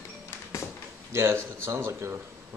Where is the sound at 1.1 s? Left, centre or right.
Right.